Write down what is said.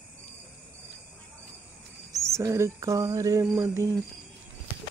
सरकार Medina.